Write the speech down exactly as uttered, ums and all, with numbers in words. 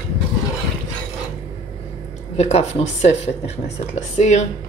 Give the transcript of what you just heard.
וכף נוספת נכנסת לסיר.